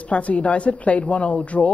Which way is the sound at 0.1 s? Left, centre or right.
Left.